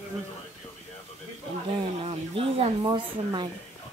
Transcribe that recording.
And then these are most of my.